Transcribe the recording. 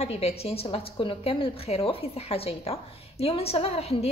حبيباتي، ان شاء الله تكونوا كامل بخير وفي صحة جيدة. اليوم ان شاء الله راح ندير.